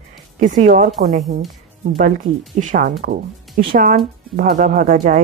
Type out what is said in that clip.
किसी और को नहीं बल्कि ईशान को। ईशान भागा भागा जाए।